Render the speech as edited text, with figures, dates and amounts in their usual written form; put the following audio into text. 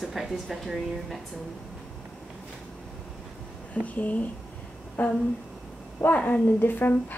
To practice veterinary medicine. Okay. What are the different